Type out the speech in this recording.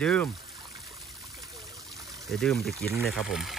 ดื่มไปกินนะครับผม